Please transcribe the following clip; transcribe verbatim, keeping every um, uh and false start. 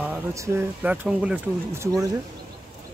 আর হচ্ছে প্ল্যাটফর্মগুলো একটু উঁচু করেছে।